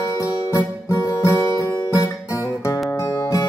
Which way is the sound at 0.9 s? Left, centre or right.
Left.